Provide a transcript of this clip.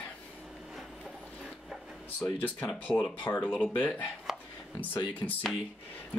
So you just kind of pull it apart a little bit, and so you can see. And